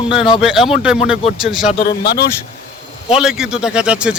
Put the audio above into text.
উন্নয়ন হবে এমনটাই মনে করছেন সাধারণ মানুষ। ফলে কিন্তু দেখা যাচ্ছে।